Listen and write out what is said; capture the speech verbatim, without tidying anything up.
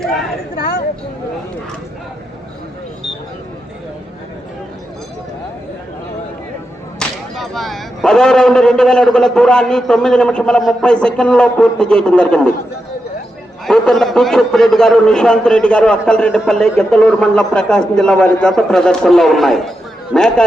పదో రౌండ్ రెండు వేల అడుగుల దూరాన్ని తొమ్మిది నిమిషముల ముప్పై సెకండ్లో పూర్తి చేయడం జరిగింది. కూతుర్ల దీక్షిత్ రెడ్డి గారు, నిశాంత్ రెడ్డి గారు, అక్కలరెడ్డిపల్లి, గిద్దలూరు మండలం, ప్రకాశం జిల్లా వారి జత ప్రదర్శనలో ఉన్నాయి. మేక.